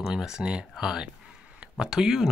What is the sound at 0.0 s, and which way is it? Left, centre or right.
Speech, centre.